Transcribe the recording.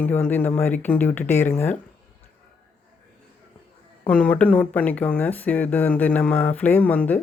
நீங்கள் வந்து இந்த மாதிரி கிண்டி விட்டுட்டே இருங்க. ஒன்று மட்டும் நோட் பண்ணிக்கோங்க, இது வந்து நம்ம ஃப்ளேம் வந்து